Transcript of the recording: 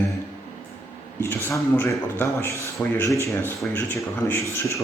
I czasami może oddałaś swoje życie, kochany siostrzyczko,